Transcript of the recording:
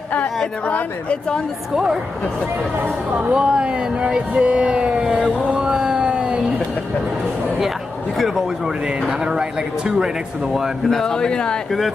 Yeah, it never happened. It's on the score. 1 right there. 1. Yeah. You could have always wrote it in. I'm going to write like a 2 right next to the 1. No, you're not. Because that's